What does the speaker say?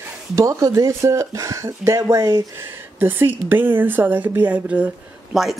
Buckle this up. That way the seat bends so they can be able to like